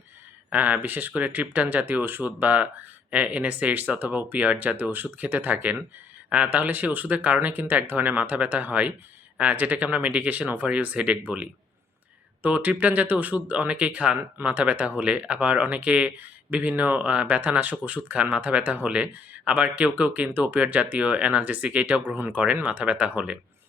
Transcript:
বিশেষ করে ট্রিপটান জাতীয় ওষুধ বা NSAIDs অথবা ওপিওয়েড জাতীয় ওষুধ খেতে থাকেন, তাহলে সেই ওষুধের কারণে কিন্তু এক ধরনের মাথা ব্যথা হয়, যেটাকে আমরা মেডিকেশন ওভারইউজ হেডেক বলি। তো ট্রিপটান জাতীয় ওষুধ অনেকেই খান মাথা ব্যথা হলে, আবার অনেকে বিভিন্ন ব্যথানাশক ওষুধ খান মাথা ব্যথা হলে, আবার কেউ কেউ কিন্তু ওপিওয়েড জাতীয় অ্যানালজেসিক এটাও গ্রহণ করেন মাথা ব্যথা হলে।